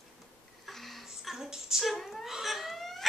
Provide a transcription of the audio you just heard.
He's gonna get you.